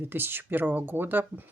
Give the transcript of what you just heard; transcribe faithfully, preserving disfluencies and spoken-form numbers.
две тысячи первого года.